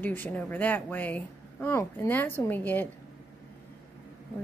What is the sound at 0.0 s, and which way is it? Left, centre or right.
Speech, centre.